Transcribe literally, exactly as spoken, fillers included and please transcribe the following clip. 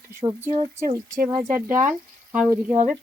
সবজি হচ্ছে উচ্ছে ভাজার ডাল, আর ওদিকে হবে।